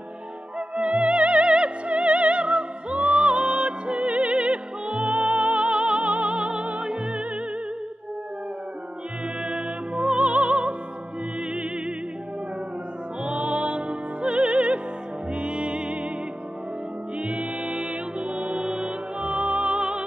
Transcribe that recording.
Ветер затихает, небо спит, солнце спит, и луна.